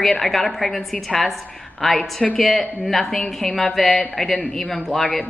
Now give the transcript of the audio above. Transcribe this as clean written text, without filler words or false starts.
I got a pregnancy test. I took it, nothing came of it. I didn't even vlog it.